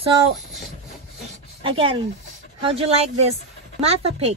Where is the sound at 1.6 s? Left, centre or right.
Centre.